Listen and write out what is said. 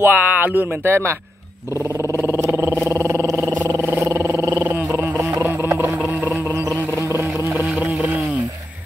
វ៉ាលឿនមែនតើបាទ។